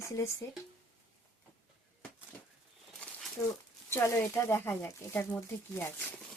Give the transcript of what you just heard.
পেন্সিলের সেট। তো চলো এটা দেখা যাক এটার মধ্যে কি আছে।